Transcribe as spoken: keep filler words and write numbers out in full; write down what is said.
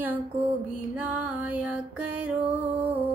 को भी लाया करो।